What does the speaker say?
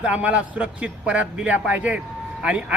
आम्हाला सुरक्षित परत दिल्या पाहिजेत आणि.